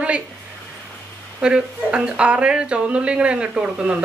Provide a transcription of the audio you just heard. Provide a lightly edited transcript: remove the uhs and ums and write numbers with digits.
ഒരു 6-7 ചുവന്നുള്ളിയും കൂടെ അങ്ങ് ഇട്ട് കൊടുക്കുന്നുണ്ട്.